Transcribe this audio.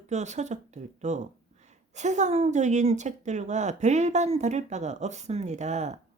서적들도 세상적인 책들과 별반 다를 바가 없습니다.